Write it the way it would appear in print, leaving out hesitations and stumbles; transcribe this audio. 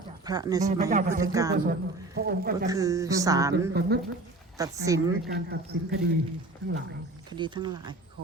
พระในสมัยพุทธกาล ก็คือศาล ตัดสิน ในการตัดสินคดีทั้งหลาย คดีทั้งหลาย